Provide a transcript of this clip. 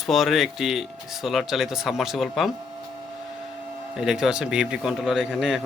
পাওয়ারের একটি সোলার চালিত সাবমার্সিবল পাম্প। এই দেখতে পাচ্ছেন ভিএফডি কন্ট্রোলার এখানে।